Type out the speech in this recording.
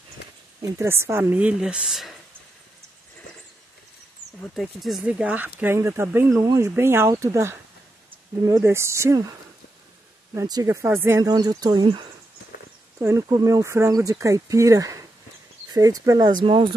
Entre as famílias. Eu vou ter que desligar, porque ainda tá bem longe, bem alto do meu destino, da antiga fazenda onde eu tô indo. Tô indo comer um frango de caipira feito pelas mãos do